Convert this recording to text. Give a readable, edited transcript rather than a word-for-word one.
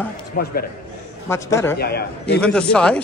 It's much better. Much better? Yeah. Even the size?